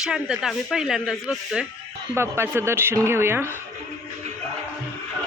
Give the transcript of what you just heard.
शांतता आम्ही पहिल्यांदाच बघतोय. बाप्पाचं दर्शन घेऊया.